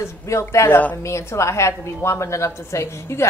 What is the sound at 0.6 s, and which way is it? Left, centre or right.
Speech, left.